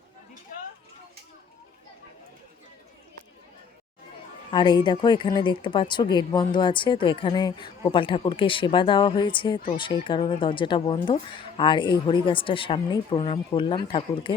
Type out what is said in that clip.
আর এই দেখো এখানে দেখতে পাচ্ছ গেট বন্ধ আছে, তো এখানে গোপাল ঠাকুরকে সেবা দেওয়া হয়েছে, তো সেই কারণে দরজাটা বন্ধ। আর এই হরি গাছটার সামনেই প্রণাম করলাম ঠাকুরকে।